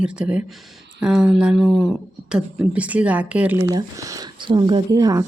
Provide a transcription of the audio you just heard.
ಇರ್ತವೆ. ನಾನು ಬಿಸಿಲಿಗೆ ಹಾಕೇ ಇರಲಿಲ್ಲ. ಸೊ ಹಂಗಾಗಿ.